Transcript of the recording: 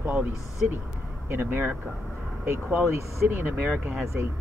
Quality city in America. A quality city in America has a